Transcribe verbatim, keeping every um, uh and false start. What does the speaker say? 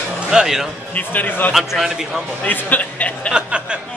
Uh, you know, He studies lots. I'm trying to be humble.